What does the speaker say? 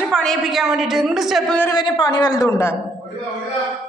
പണിയിപ്പിക്കാൻ വേണ്ടിയിട്ട് ഇങ്ങോട്ട് സ്റ്റെപ്പ് കയറി വരുന്ന പണി വല്ലതുണ്ട്.